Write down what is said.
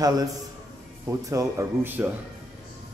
Palace Hotel Arusha.